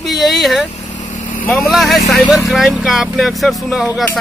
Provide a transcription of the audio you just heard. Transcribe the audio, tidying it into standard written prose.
भी यही है, मामला है साइबर क्राइम का। आपने अक्सर सुना होगा।